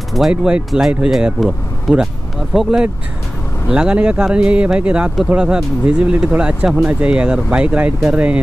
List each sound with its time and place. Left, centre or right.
0.2 s speech: centre